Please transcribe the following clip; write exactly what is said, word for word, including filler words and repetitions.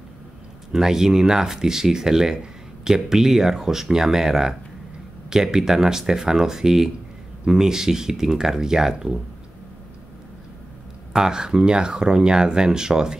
Να γίνει ναύτης ήθελε και πλοίαρχος μια μέρα, κι έπειτα να στεφανωθεί μ' ήσυχη την καρδιά του. Αχ, μια χρονιά δεν σώθηκε.